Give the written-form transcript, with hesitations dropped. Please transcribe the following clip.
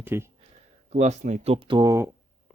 Класний. Тобто.